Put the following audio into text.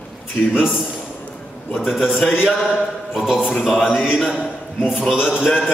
في مصر وتتسيد وتفرض علينا مفردات لا.